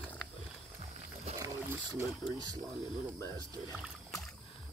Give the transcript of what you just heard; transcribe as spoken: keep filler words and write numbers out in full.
Oh, you slippery, slimy little bastard.